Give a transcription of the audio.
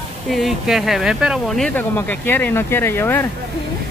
Y que se ve pero bonito, como que quiere y no quiere llover.